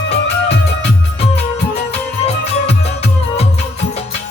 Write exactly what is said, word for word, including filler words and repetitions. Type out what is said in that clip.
(no speech)